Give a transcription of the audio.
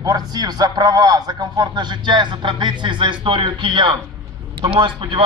Борців за права, за комфортне життя і за традиції, за історію киян. Тому я сподіваюся.